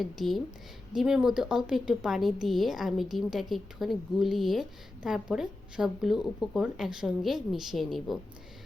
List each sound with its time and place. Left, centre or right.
0.0 s speech: centre